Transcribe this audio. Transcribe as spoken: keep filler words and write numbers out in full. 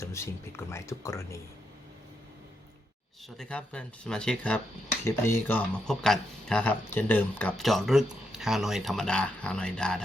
สนุนสิ่งผิดกฎหมายทุกกรณี สวัสดีครับเพื่อนสมาชิกครับ คลิปนี้ก็มาพบกันนะครับเช่นเดิมกับเจาะลึกฮานอยธรรมดาฮานอยดา